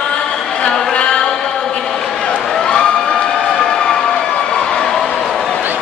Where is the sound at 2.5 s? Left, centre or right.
Centre.